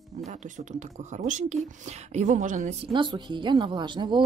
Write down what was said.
Да, то есть вот он такой хорошенький. Его можно наносить на сухие, на влажные волосы.